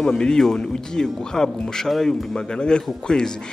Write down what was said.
Miliyoni ugiye guhabwa umushahara w'ibihumbi magana angahe ku kwezi.